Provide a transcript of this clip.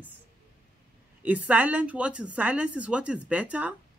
Is silence is what is better?